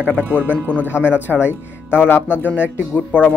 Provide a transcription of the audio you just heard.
কেনাকাটা করবেন কোনো ঝামেলা ছাড়াই, তাহলে আপনার জন্য একটি গুড পরামর্শ।